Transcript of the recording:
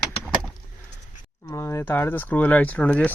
നമ്മൾ താഴത്തെ സ്ക്രൂ എല്ലാം അഴിച്ചിട്ടുണ്ട്. ജസ്റ്റ്.